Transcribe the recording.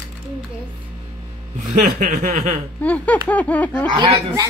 Do this. I have to.